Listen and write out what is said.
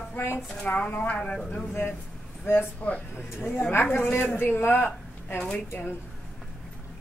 Cufflinks, and I don't know how to do that best part. I can lift him up and we can.